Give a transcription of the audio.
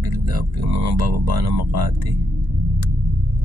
Build up yung mga bababa ng Makati.